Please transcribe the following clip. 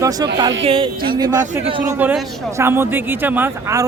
দর্শক, কালকে চিংড়ি মাছ থেকে শুরু করে সামুদ্রিক ইচা মাছ আরও।